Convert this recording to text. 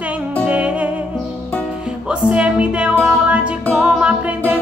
Entender. Você me deu aula de como aprender.